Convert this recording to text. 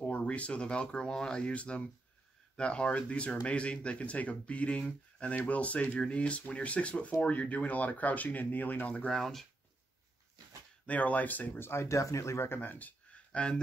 or Riso the Velcro on. I use them that hard. These are amazing. They can take a beating and they will save your knees. When you're 6'4", you're doing a lot of crouching and kneeling on the ground. They are lifesavers. I definitely recommend. And